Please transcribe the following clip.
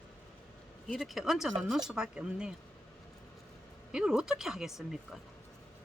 이렇게 얹어 놓는 수밖에 없네요. 이걸 어떻게 하겠습니까?